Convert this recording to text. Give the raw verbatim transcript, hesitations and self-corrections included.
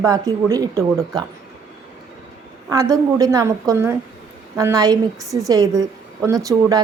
ബാക്കി കൂടി ഇട്ട് കൊടുക്കാം. അതും കൂടി നമുക്കൊന്ന് നന്നായി മിക്സ് ചെയ്ത് ഒന്ന് ചൂടാക്കി.